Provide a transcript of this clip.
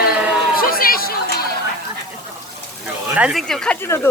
난생처음 카지노도.